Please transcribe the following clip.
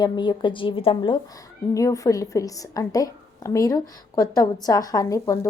మీ యొక్క జీవితంలో new fulfils అంటే మీరు కొత్త ఉత్సాహాన్ని పొందు.